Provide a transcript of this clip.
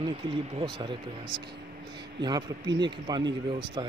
के लिए बहुत सारे प्रयास किए। यहाँ पर पीने के पानी की व्यवस्था।